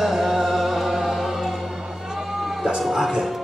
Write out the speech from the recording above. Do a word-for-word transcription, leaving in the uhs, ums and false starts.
Das Orakel.